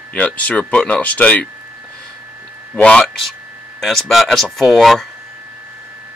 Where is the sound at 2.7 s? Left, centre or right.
Left.